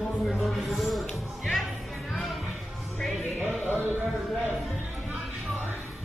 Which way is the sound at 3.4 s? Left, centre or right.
Right.